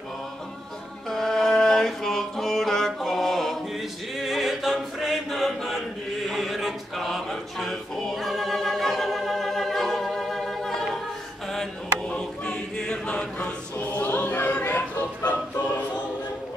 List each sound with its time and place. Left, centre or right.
1.1 s mantra: centre
4.2 s chant: centre
6.2 s choir: centre
12.1 s chant: centre
13.7 s music: left
14.6 s a sound: left